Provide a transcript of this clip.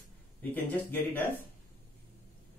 We can just get it as